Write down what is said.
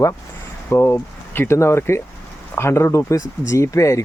അപ്പോൾ കിട്ടുന്നവർക്ക് 100 rupees GPay ആയിരിക്കും.